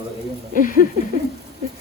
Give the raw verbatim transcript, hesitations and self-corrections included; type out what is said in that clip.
Ayun.